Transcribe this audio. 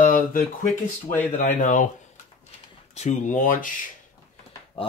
The quickest way that I know to launch